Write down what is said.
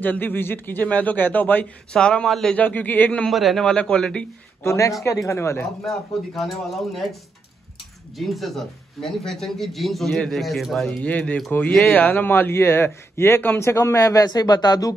जल्दी विजिट कीजिए। मैं तो कहता हूँ भाई सारा माल ले जाओ, क्योंकि एक नंबर रहने वाला है क्वालिटी। तो नेक्स्ट क्या दिखाने वाले हैं? अब मैं आपको दिखाने वाला हूँ नेक्स्ट जीन्स है सर, मैन्युफैक्चरिंग की जीन्स होती है। ये देखिए भाई, ये देखो, ये है ना माल, ये है, ये कम से कम मैं वैसे ही बता दूं।